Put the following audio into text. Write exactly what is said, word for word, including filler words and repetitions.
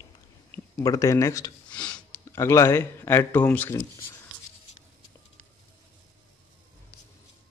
बढ़ते हैं नेक्स्ट। अगला है add to home screen.